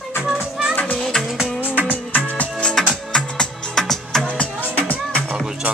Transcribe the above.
Uncle John.